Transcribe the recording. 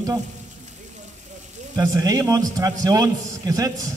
Das Remonstrationsgesetz.